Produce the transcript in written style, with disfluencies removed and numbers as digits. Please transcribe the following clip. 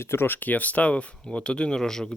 Трошки я вставив, от один рожок.